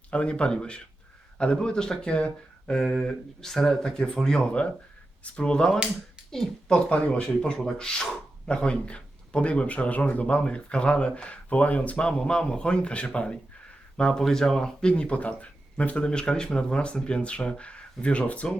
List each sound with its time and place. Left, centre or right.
0.1 s speech: left
2.9 s speech: centre; by 12.0 s left
12.0 s speech: centre